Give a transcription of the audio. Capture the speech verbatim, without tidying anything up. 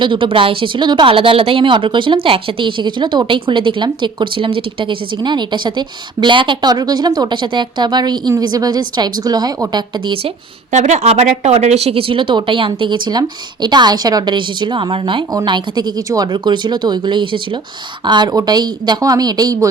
দুটো ব্রা এসেছিলো, দুটো আলাদা আলাদাই আমি অর্ডার করেছিলাম, তো একসাথেই এসে গেছিলো। তো ওটাই খুলে দেখলাম, চেক করছিলাম যে ঠিকঠাক এসেছে কিনা। আর এটার সাথে ব্ল্যাক একটা অর্ডার করেছিলাম, তো ওটার সাথে একটা আবার ওই ইনভিজিবল যে স্ট্রাইপসগুলো হয় ওটা একটা দিয়েছে। তারপরে আবার একটা অর্ডার এসে গেছিলো, তো ওটাই আনতে গেছিলাম। এটা আয়েশার অর্ডার এসেছিলো, আমার নয়। ও নাইকা থেকে কিছু অর্ডার করেছিল, তো ওইগুলোই এসেছিলো। আর ওটাই দেখো, আমি এটাই বল।